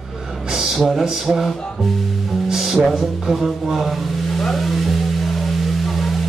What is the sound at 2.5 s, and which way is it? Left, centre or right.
Music, centre.